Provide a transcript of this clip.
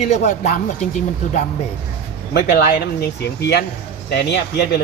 ที่เรียกว่า drum อะจริง ๆ มันคือดรัมเบส ไม่เป็นไรนะมันยังเสียงเพี้ยน แต่เนี้ยเพี้ยนไปเลย